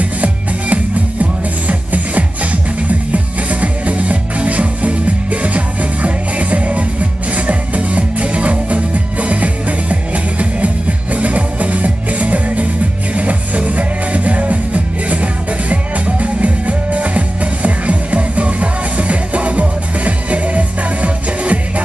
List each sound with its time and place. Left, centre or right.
0.0 s music: right